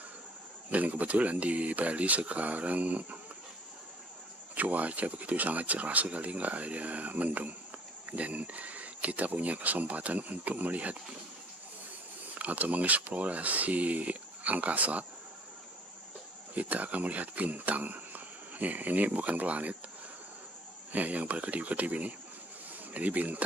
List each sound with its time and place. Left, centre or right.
0.7 s speech: right
4.6 s speech: right
12.4 s speech: right
16.5 s speech: right
20.9 s speech: right